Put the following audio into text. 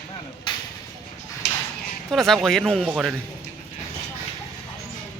โทรศัพท์ข่อยเห็นหุงบ่ก่อนเดี๋ยวนี้